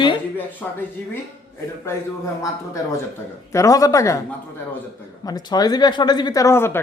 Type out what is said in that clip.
6 GB 128 GB, এটার price দেবো ভাই মাত্র 13,000 টাকা। 13,000 টাকা? মাত্র 13,000 টাকা। মানে 6 জিবি 128 জিবি 13,000 টাকা।